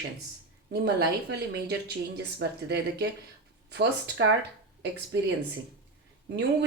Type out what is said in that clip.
ನಿಮ್ಮ ಲೈಫಲ್ಲಿ major changes ಬರ್ತಿದೆ. ಇದಕ್ಕೆ first card experiencing new.